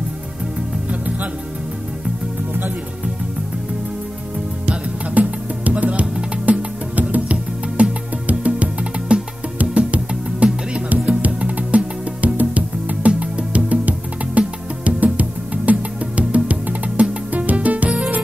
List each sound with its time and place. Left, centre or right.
0.8 s music: right
5.1 s music: right